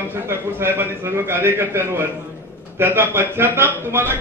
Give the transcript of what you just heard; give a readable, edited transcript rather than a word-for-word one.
ठाकूर साहेबांनी सर्व कार्यकर्त्यांवर, त्याचा पश्चाताप तुम्हाला.